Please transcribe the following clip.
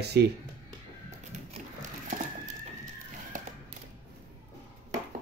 IC.